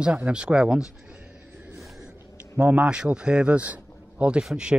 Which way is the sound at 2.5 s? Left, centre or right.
Centre.